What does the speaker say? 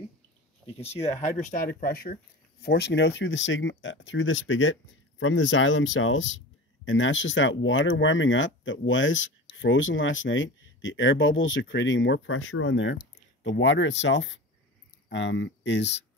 You can see that hydrostatic pressure forcing it out through the spigot from the xylem cells, and that's just that water warming up that was frozen last night. The air bubbles are creating more pressure on there. The water itself is